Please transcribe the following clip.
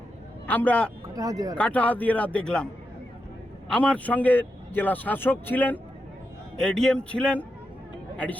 আমরা কাটাহাদিয়ারা দেখলাম। আমার সঙ্গে জেলা শাসক ছিলেন, এডিএম ছিলেন,